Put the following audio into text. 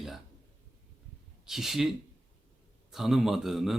Kişi tanımadığının.